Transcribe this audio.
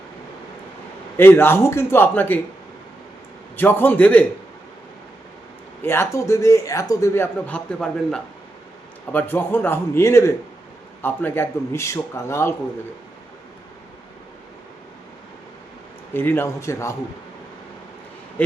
এই রাহু কিন্তু আপনাকে যখন দেবে, এত দেবে এত দেবে আপনি ভাবতে পারবেন না। আবার যখন রাহু নিয়ে নেবে, আপনাকে একদম নিঃস্ব কাঙাল করে দেবে। এরই নাম হচ্ছে রাহু।